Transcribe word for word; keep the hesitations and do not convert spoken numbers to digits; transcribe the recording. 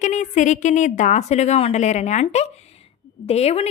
సిరికిని దాసులుగా ఉండలేరని. అంటే దేవుని.